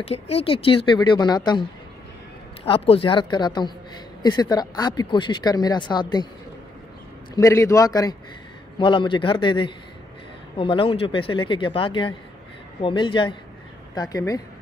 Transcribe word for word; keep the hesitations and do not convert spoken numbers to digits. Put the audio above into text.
कि एक एक चीज़ पे वीडियो बनाता हूँ, आपको ज़ियारत कराता हूँ। इसी तरह आप भी कोशिश कर मेरा साथ दें, मेरे लिए दुआ करें, मौला मुझे घर दे दे, वो मलऊन जो पैसे लेके गया भाग गया है वो मिल जाए ताकि मैं।